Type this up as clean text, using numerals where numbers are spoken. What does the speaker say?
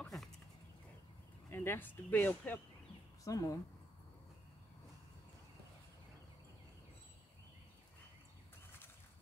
Okay. And that's the bell pepper. Some of them.